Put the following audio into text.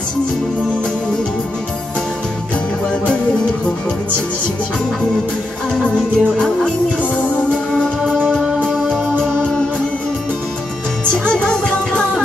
甘愿欲如何，亲像红牛，爱著红樱桃。请当头。